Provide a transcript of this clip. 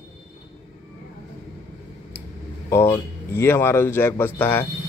और ये हमारा जो जैक बचता है।